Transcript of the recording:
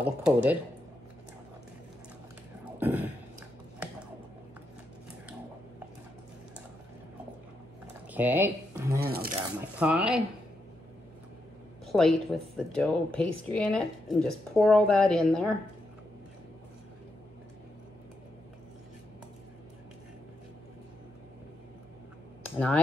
Coated. Okay, and then I'll grab my pie plate with the dough pastry in it and just pour all that in there. And I